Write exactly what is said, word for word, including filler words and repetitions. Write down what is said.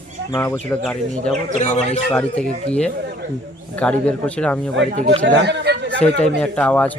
মা বলছিল গাড়ি নিয়ে যাব, তো মামা এই বাড়ি থেকে গিয়ে গাড়ি বের করছিল, আমিও বাড়িতে গেছিলাম। সেই টাইমে একটা আওয়াজ।